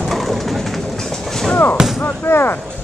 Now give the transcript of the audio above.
Oh, not bad.